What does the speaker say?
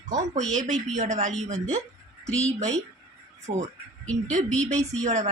இப்போ ஏ பை பியோட வேல்யூ வந்து 3/4 into B by சியோட.